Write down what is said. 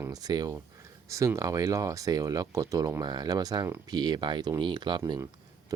เซลล์ซึ่งเอาไว้ล่อ sell แล้วกดตัวลงมา แล้วมาสร้าง PA buy ตรงนี้อีกรอบหนึ่ง